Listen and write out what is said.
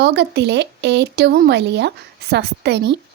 ലോകത്തിലെ ഏറ്റവും വലിയ സസ്തനി.